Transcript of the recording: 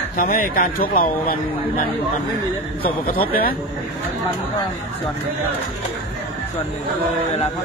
ทำให้การชกเรามันส่งผลกระทบใช่ไหม มันก็ส่วนหนึ่งครับ ส่วนหนึ่งคือเวลาเขา